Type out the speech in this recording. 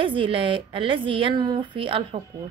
الذي ينمو في الحقول.